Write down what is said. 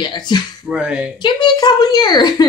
yet. Right. Give me a couple years.